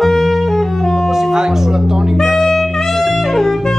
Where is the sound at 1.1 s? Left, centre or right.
Centre.